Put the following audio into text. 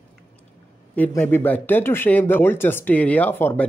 It may be better to shave the whole chest area for better.